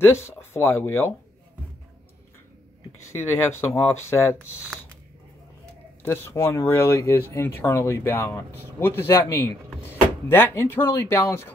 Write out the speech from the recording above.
This flywheel, you can see they have some offsets. This one really is internally balanced. What does that mean? That internally balanced